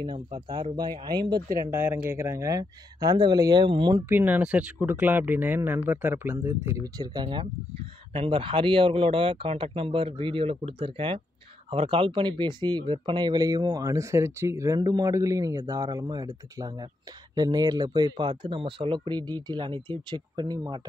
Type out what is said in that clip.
நம்ம பார்த்தா ரூபாய் 52,000 கேட்குறாங்க. அந்த விலையை முன்பின் அனுசரித்து கொடுக்கலாம் அப்படின்னு நண்பர் தரப்புலேருந்து தெரிவிச்சிருக்காங்க. நண்பர் ஹரி அவர்களோட கான்டாக்ட் நம்பர் வீடியோவில் கொடுத்துருக்கேன். அவர் கால் பண்ணி பேசி விற்பனை விலையும் அனுசரித்து ரெண்டு மாடுகளையும் நீங்கள் தாராளமாக எடுத்துக்கலாங்க. இல்லை நேரில் போய் பார்த்து நம்ம சொல்லக்கூடிய டீட்டெயில் அனைத்தையும் செக் பண்ணி மாட்டை.